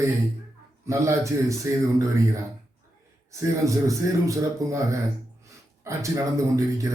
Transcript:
நல்லாட்சி செய்து கொண்டு வருகிறான். சீரும் சிறப்புமாக ஆட்சி நடந்து கொண்டிருக்கிறது.